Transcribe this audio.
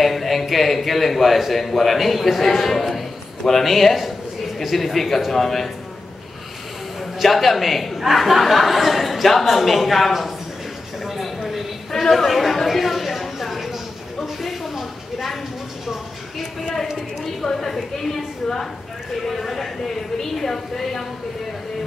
¿En qué lengua es? ¿En guaraní? ¿Qué es eso? ¿Guaraní es? ¿Qué significa chamamé? Chate a mí. Llámame. Pero una última pregunta. Usted como gran músico, ¿qué espera de este público de esta pequeña ciudad que le brinde a usted, digamos, que le